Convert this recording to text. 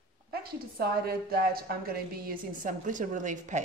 I've actually decided that I'm going to be using some glitter relief paste.